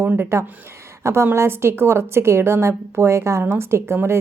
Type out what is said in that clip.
കേട്ടോ. അപ്പോൾ നമ്മൾ ആ സ്റ്റിക്ക് കുറച്ച് കേട് വന്ന പോയ കാരണം സ്റ്റിക്ക് മുതൽ.